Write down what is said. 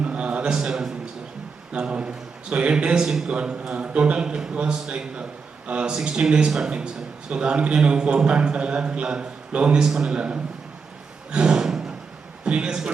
August 17 sir దానివల్ల. So 8 days it got, total trip was like 16 days పట్టింది sir. So దానికి నేను 4.5 lakh ఇట్లా లోన్ తీసుకొని వెళ్ళాను. ప్రీవియస్ కూడా.